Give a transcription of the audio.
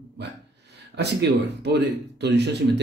Bueno, así que bueno, pobre Tony Jones.